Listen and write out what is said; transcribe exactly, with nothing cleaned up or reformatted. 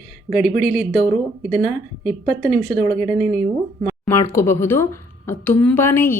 ಗಡಿಬಿಡಿಲಿದ್ದವರು ಇದನ್ನು ಇಪ್ಪತ್ತು ನಿಮಿಷದೊಳಗಡೆ ನೀವು ಮಾಡ್ಕೋಬಹುದು. ತುಂಬಾ.